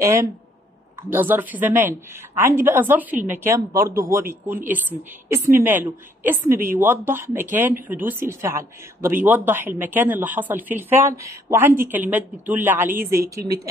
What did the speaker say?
قام، ده ظرف زمان. عندي بقى ظرف المكان برضه هو بيكون اسم. اسم ماله؟ اسم بيوضح مكان حدوث الفعل، ده بيوضح المكان اللي حصل فيه الفعل. وعندي كلمات بتدل عليه زي كلمة.